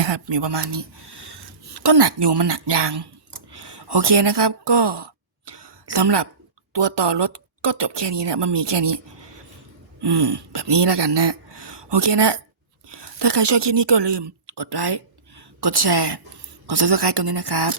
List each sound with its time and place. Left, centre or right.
0.0 s speech: right
10.0 s speech: right